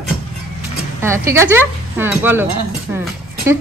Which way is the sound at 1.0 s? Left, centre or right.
Centre.